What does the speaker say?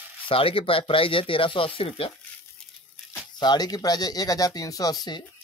साड़ी की प्राइस है 1380 रुपया। साड़ी की प्राइस है 1380।